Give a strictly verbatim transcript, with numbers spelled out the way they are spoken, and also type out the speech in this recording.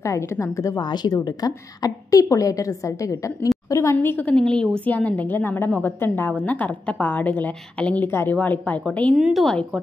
കഴിഞ്ഞിട്ട് നമുക്കിത് വാഷ് ചെയ്ത് കൊടുക്കാം. അടിപൊളിയായിട്ട് റിസൾട്ട് കിട്ടും. ഒരു വൺ വീക്കൊക്കെ നിങ്ങൾ യൂസ് ചെയ്യാന്നുണ്ടെങ്കിൽ നമ്മുടെ മുഖത്തുണ്ടാവുന്ന കറുത്ത പാടുകൾ അല്ലെങ്കിൽ കരുവാളിപ്പായിക്കോട്ടെ എന്തും ആയിക്കോട്ടെ.